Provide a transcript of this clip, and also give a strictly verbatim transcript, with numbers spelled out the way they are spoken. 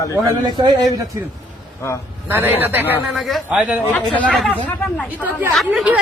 ওখানে লেখছে, এই- এইটা ছিলেন। না না, এটা দেখায় না আগে। আর এটা এটা- এটা লাগাই দিছে। আপনার কি?